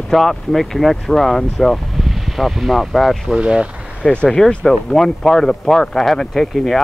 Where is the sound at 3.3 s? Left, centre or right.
Centre.